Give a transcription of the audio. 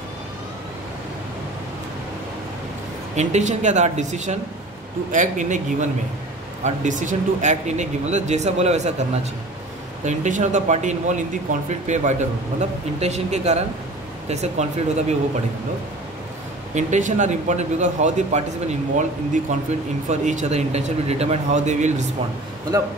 Intention क्या था? Decision to act in a given way, और decision to act in a given, मतलब जैसा बोला वैसा करना चाहिए। The intention of the party involve in the conflict play vital role, मतलब इंटेंशन के कारण कैसे कॉन्फ्लिक्ट होता भी वो पढ़ेंगे हम लोग। Intention are important because how the participant involved in the conflict infer each other intention will determine how they will respond. मतलब।